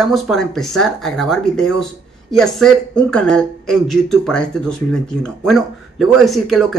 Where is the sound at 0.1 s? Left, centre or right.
Centre.